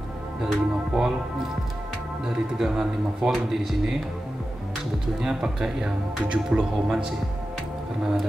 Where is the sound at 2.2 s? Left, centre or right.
Centre.